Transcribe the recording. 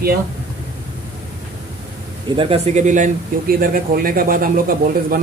किया इधर का CKB line, क्योंकि इधर का खोलने के बाद हम लोग का वोल्टेज बना।